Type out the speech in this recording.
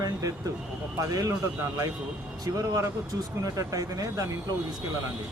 And death ఒక 10 ఏళ్ళు ఉంటుంది దాని లైఫ్. చివరి వరకు చూసుకునేటట్టు అయితేనే దాన్ని ఇంట్లోకి తీసుకెళ్ళాలండి.